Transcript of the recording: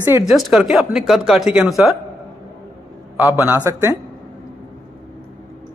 इसे एडजस्ट करके अपने कद काठी के अनुसार आप बना सकते हैं।